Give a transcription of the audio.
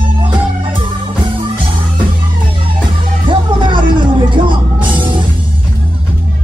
Help them out a little bit, come on.